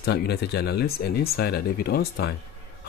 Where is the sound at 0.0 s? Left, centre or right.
Left.